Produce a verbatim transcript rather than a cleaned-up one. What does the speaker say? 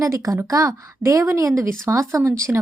కనుక దేవుని యందు విశ్వాసముంచిన.